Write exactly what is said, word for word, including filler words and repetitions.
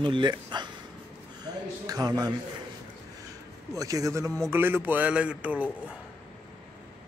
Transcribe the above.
ഒന്നുമില്ല കാണാൻ. ബാക്കിയൊക്കെ ഇതിന്റെ മുകളിൽ പോയാലേ കിട്ടുള്ളൂ.